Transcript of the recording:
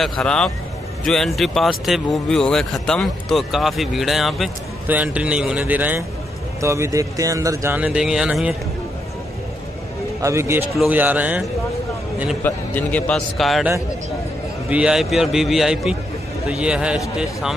ख़राब, जो एंट्री पास थे वो भी हो गए ख़त्म। तो काफ़ी भीड़ है यहाँ पे, तो एंट्री नहीं होने दे रहे हैं। तो अभी देखते हैं अंदर जाने देंगे या नहीं है। अभी गेस्ट लोग जा रहे हैं जिनके पास कार्ड है VIP और VVIP। तो ये है स्टेज सामने।